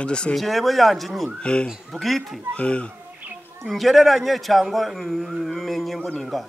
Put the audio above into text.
Njyewe yanjye nyine bwite ngereranye cyangwa menye ngo ni ingahe.